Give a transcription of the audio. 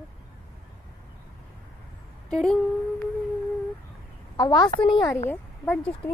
Tiding आवाज़ तो नहीं आ रही है, बट जिस।